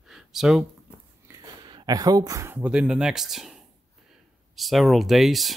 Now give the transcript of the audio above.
So I hope within the next several days